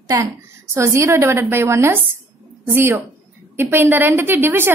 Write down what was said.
10. So 0 divided by 1 is 0. இப்போ இந்த ரெண்டுத்தையும் டிவிஷன்.